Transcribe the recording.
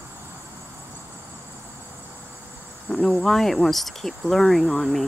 I don't know why it wants to keep blurring on me.